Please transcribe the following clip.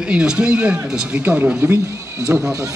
Eén als tweede, dat is Ricardo de Bie. En zo gaat dat.